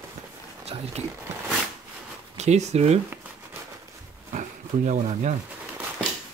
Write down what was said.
자, 이렇게 케이스를 분리하고 나면.